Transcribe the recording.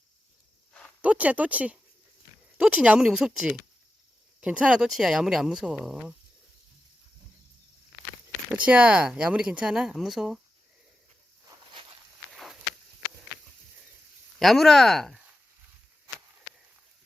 또치야, 또치. 또치 야물이 무섭지? 괜찮아, 또치야. 야물이 안 무서워. 또치야, 야물이 괜찮아? 안 무서워? 야물아!